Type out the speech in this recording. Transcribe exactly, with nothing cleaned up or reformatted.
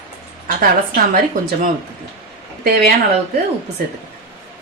அதை அலசினா மாதிரி கொஞ்சமாக ஊற்றிக்கலாம். தேவையான அளவுக்கு உப்பு சேர்த்துக்கலாம்.